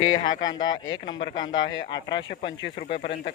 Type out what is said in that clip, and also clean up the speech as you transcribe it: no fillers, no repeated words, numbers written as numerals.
हा कांदा एक नंबर कांदा आहे, 1825 रुपयेपर्यंत.